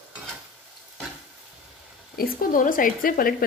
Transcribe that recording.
इसको दोनों साइड से पलट पलट।